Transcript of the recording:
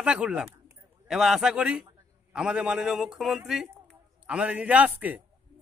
খাতা খুললাম। এবার আশা করি আমাদের মাননীয় মুখ্যমন্ত্রী আমাদের নিরাশকে।